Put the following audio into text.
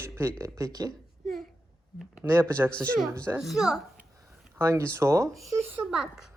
Peki? Ne yapacaksın şimdi bize? Şu. Hangisi o? Şu bak.